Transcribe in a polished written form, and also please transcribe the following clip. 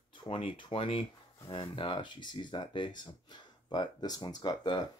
2020, and she sees that day. So, but this one's got the